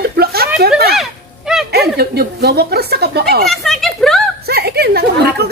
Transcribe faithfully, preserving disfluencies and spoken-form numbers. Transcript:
Blok kabeh, Pak. Eh, yo gawa kresek apa? Kresek, Bro. Saiki nang mburiku.